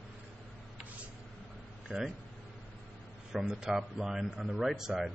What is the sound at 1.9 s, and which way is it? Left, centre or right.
Speech, centre.